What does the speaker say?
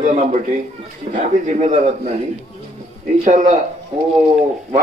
ना बटे यहाँ भी जिम्मेदार नहीं इंशाल्लाह वो।